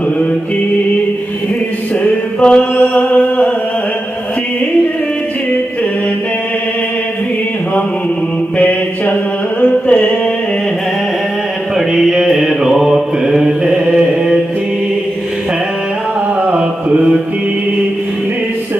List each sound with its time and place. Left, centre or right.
2.4 s mantra: centre
2.8 s a sound: left
8.5 s mantra: left
9.6 s music: left
11.7 s mantra: centre
16.4 s mantra: right